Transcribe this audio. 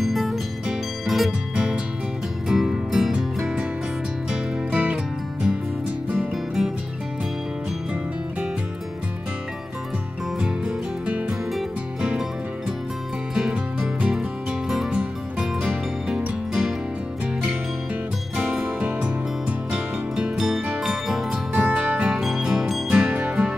(no speech)